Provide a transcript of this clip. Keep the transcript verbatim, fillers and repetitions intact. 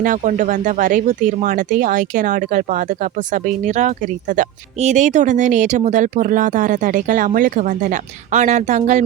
கொண்டு வந்த வரைவு தீர்மானத்தை ஐக்கிய நாடுகள் பாதுகாப்பு சபை நிராகரித்தது. இதைத் தொடர்ந்து நேற்று முதல் பொருளாதார தடைகள் அமலுக்கு வந்தன. ஆனால் தங்கள்